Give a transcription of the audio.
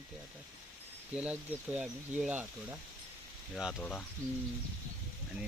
ते आता त्यालाच देतोय आम्ही येळा हातोडा. हिळा थोडा. हम्म. आणि.